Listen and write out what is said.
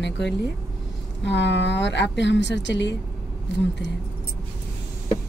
के लिए। और आप भी हमारे साथ चलिए घूमते हैं।